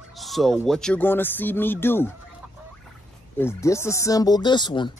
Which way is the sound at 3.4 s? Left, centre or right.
Centre.